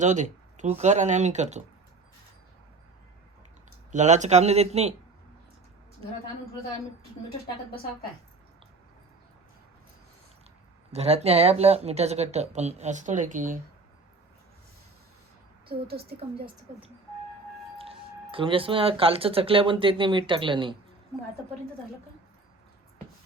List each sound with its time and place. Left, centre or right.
0.0 s speech: right
3.9 s speech: right
10.9 s speech: right
17.7 s speech: centre